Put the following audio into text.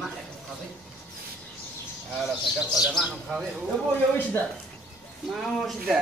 هذا سقط زمان خضيع. يا أبوي وش ذا؟ ما هو وش ذا؟